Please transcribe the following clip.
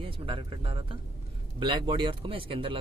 इसमें direct current आ रहा था। ब्लैक बॉडी अर्थ को मैं इसके अंदर।